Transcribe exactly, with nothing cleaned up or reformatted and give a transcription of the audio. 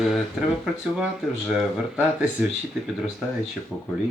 Треба працювати вже, вертатися, вчити підростаюче покоління.